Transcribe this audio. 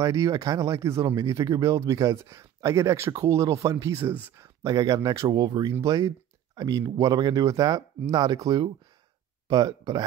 Lie to you, I kind of like these little minifigure builds because I get extra cool little fun pieces. Like I got an extra Wolverine blade. I mean, what am I going to do with that? Not a clue. But I